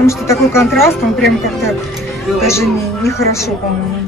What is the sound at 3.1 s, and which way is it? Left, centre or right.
Speech, centre.